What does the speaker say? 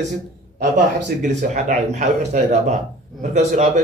Aabaha xabsiga gelisay, waxaa dhacay, maxaa u xirtaa aabaha? Markaasuu aabaha.